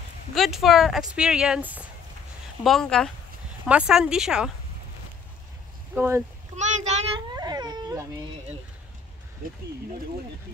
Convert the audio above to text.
Good for experience. Bongga. Masandi siya, oh. Come on. Come on, Donna. Dirty lah, Mel. Dirty. You know the word dirty.